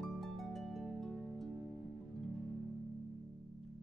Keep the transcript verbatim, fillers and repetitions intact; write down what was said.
(no speech)